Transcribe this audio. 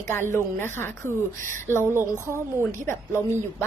การลงนะคะ คือเราลงข้อมูลที่แบบเรามีอยู่บ้าง